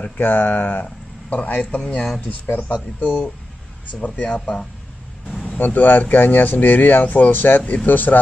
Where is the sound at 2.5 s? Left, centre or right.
Left.